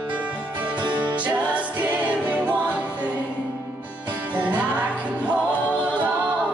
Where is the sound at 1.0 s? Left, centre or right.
Centre.